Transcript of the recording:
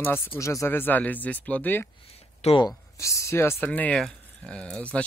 У нас уже завязались здесь плоды, то все остальные, значит,